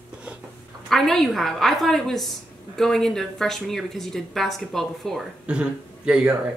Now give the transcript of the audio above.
I know you have. I thought it was going into freshman year because you did basketball before. Mm-hmm. Yeah, you got it right.